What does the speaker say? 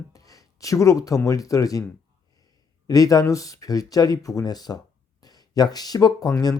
지구로부터 멀리 떨어진 에리다누스 별자리 부근에서 약 10억 광년